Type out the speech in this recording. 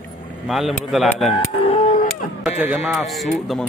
معلم رضا العالمي. دلوقتي يا جماعة في سوق.